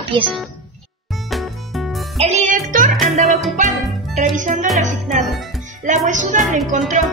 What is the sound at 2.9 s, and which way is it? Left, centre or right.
Music, centre.